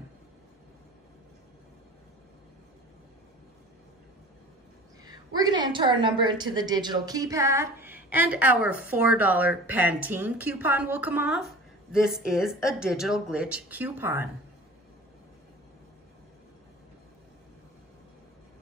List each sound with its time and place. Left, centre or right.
5.0 s a woman's voice: centre